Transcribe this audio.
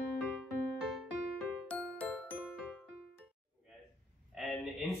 And in